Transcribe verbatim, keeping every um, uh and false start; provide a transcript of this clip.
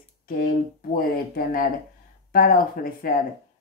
que él puede tener para ofrecer.